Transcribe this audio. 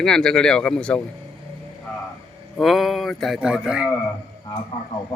งานจะก็แล้วครับมื้อเช้านี้ โอ้ย ตาย ตาย ตาย หาผ้าขาว